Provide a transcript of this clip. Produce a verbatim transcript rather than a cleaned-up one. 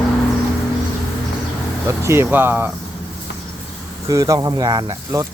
รถคีบก็ คือต้องทำงานอะรถ